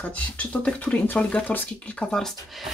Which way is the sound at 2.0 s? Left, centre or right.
Centre.